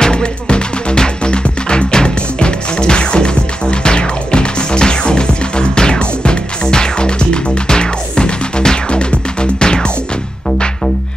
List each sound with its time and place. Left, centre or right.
0.0 s music: left